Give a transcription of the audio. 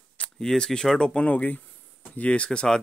ये इसकी shirt open होगी, ये इसके साथ।